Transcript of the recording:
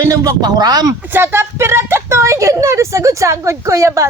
Hindi mo pagpahuram. Saka pira ka tuig na sagod-sagod, kuya ba?